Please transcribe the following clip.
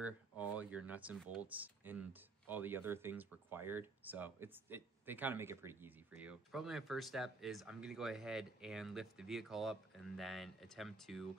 All your nuts and bolts and all the other things required. So they kind of make it pretty easy for you. Probably my first step is I'm gonna go ahead and lift the vehicle up and then attempt to